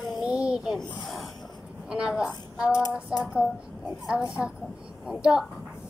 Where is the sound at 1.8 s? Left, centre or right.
Centre.